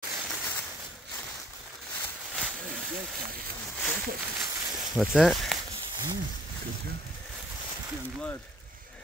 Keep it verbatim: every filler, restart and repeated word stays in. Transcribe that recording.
What's that? Yeah, good job. Young blood.